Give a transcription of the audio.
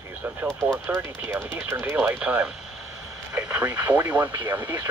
Until 4:30 p.m. Eastern Daylight Time. At 3:41 p.m. Eastern.